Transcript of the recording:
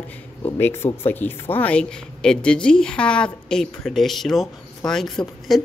What makes it look like he's flying. And did he have a traditional flying Superman?